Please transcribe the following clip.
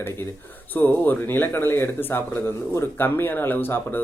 கிடைக்குது. ஸோ ஒரு நிலக்கடலை எடுத்து சாப்பிட்றது வந்து ஒரு கம்மியான அளவு சாப்பிட்றது.